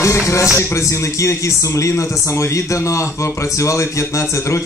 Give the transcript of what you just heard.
Кращих працівників, які сумлінно та самовіддано пропрацювали 15 років.